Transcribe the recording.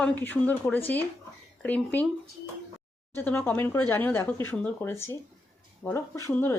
আমি কি সুন্দর করেছি ক্রিম্পিং, তোমরা কমেন্ট করে জানিও। দেখো কি সুন্দর করেছি, বলো খুব সুন্দর।